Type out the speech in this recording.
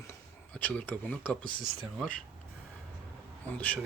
Açılır kapanır kapı sistemi var. Onu dışarı.